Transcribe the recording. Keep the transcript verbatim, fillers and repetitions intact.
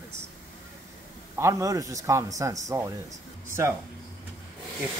It's automotive is just common sense. That's all it is. So, if